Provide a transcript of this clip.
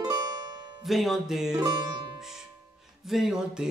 Vem, ó Deus, vem, ó Deus.